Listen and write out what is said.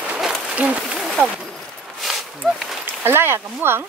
A laiah ka mu ang.